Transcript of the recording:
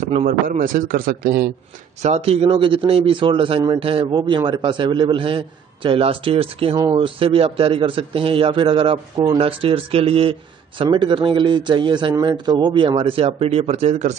Number पर message कर सकते हैं। साथ ही इग्नू के जितने भी सोल्ड असाइनमेंट हैं वो भी हमारे पास अवेलेबल हैं, चाहे लास्ट ईयर्स के हों उससे भी आप तैयारी कर सकते हैं, या फिर अगर आपको नेक्स्ट ईयर्स के लिए सबमिट करने के लिए चाहिए असाइनमेंट तो वो भी हमारे से आप PDF purchase कर।